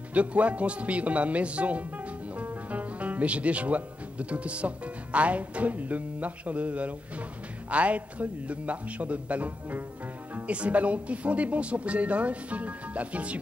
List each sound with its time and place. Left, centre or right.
0.1 s speech: right